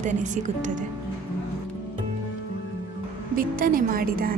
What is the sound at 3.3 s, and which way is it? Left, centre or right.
A woman's voice, right.